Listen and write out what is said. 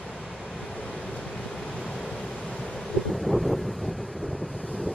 (no speech)